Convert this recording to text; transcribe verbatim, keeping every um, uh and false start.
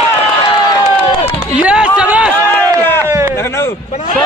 ये शाबाश। लखनऊ।